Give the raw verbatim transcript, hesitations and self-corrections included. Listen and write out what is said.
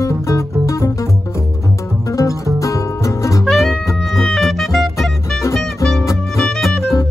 (no speech)